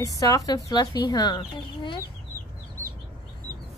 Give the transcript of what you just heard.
It's soft and fluffy, huh? Mm-hmm.